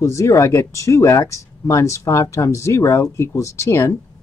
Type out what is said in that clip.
Equals 0, I get 2x minus 5 times 0 equals 10.